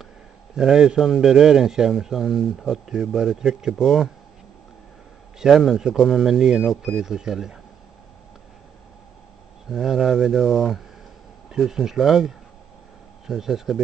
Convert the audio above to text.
Det er jo sånn berøringsskjerm, sånn at du bare trykker på skjermen, så kommer menyen opp for de forskjellige. Så her har vi da 1000 slag. Så hvis jeg skal.